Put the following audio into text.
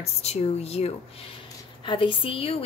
To you. How they see you,